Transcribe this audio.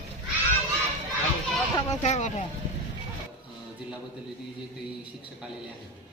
जिल्हा बदली जे काही शिक्षक आलेले आहेत.